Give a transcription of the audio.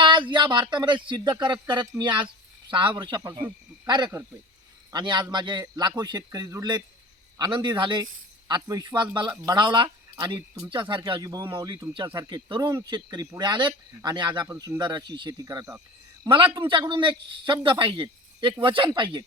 आज या भारतामध्ये सिद्ध करत करत मी आज 6 वर्षापासून कार्य करतोय आणि आज माझे लाखो शेतकरी जुडलेत, आनंदी झाले, आत्मविश्वास बढावला आणि तुमच्यासारखे अजिभाऊ माऊली, तुमच्यासारखे तरुण शेतकरी पुढे आलेत आणि आज आपण सुंदर अशी शेती करत आहोत. मला तुमच्याकडून एक शब्द पाहिजे, एक वचन पाहिजे.